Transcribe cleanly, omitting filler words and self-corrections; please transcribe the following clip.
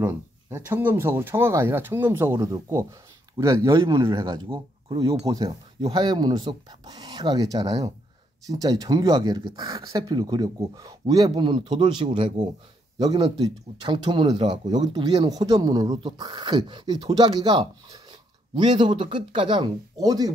청금석으로, 청화가 아니라 청금석으로 들고 우리가 여의문을 해가지고, 그리고 요거 보세요. 이 화해문을 쏙 팍팍하게 했잖아요. 진짜 정교하게 이렇게 탁 세필로 그렸고, 위에 보면 도돌식으로 하고, 여기는 또 장투문에 들어갔고, 여기 또 위에는 호전문으로 또 탁, 이 도자기가 위에서부터 끝까지 어디.